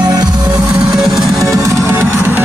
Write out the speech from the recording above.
(no speech)